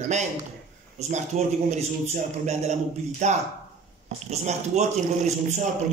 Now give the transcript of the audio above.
Lo smart working come risoluzione al problema della mobilità, lo smart working come risoluzione al problema